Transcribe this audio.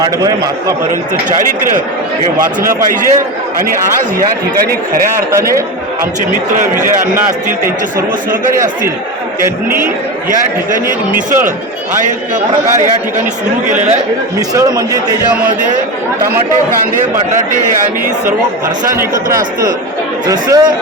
वाङ्मय, महात्मा फुलेंचं चारित्र्य हे वाचलं पाहिजे. आणि आज या ठिकाणी खऱ्या अर्थाने आमचे मित्र विजय अण्णा असतील, त्यांचे सर्व सहकारी असतील, त्यांनी या ठिकाणी एक मिसळ हा एक प्रकार या ठिकाणी सुरू केलेला आहे. मिसळ म्हणजे त्याच्यामध्ये टमाटे, कांदे, बटाटे आणि सर्व फरसाण एकत्र असतं. जसं.